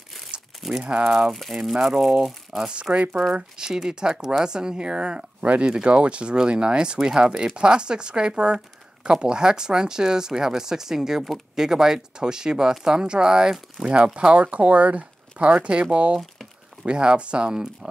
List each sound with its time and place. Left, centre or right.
0.6 s crumpling: centre
0.8 s speech: centre
1.1 s speech: centre
2.6 s speech: right